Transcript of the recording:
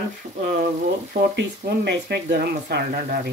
4 teaspoon मैं इसमें गरम मसाला डाल रही।